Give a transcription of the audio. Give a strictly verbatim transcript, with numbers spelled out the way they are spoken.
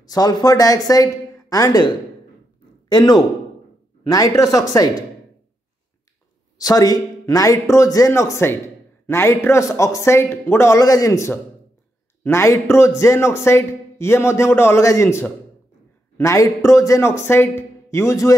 Sulphur dioxide and N O, nitrous oxide, sorry, nitrogen oxide. Nitrous oxide ଗୋଟେ ଅଲଗା ଜିନିଷ, nitrogen oxide ଇଏ ମଧ୍ୟ ଗୋଟେ ଅଲଗା ଜିନିଷ। Nitrogen oxide use ହୁଏ।